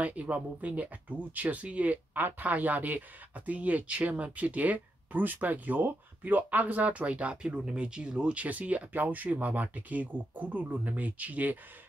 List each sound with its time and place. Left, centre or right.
0.0 s speech: right